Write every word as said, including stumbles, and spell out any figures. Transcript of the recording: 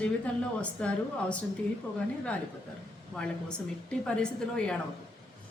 జీవితంలో వస్తారు, అవసరం తీరిపోగానే రాలిపోతారు. వాళ్ళ కోసం ఎట్టి పరిస్థితిలో ఏడవకు.